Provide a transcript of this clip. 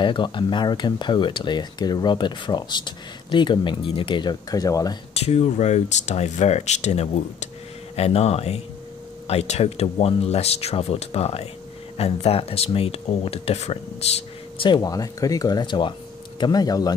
係一個 American poet 嚟嘅，叫做 Robert Frost。呢句名言要記住，佢就話咧：Two roads diverged in a wood, and I took the one less travelled by, and that has made all the difference。即係話咧，佢呢句咧就話，咁咧有兩。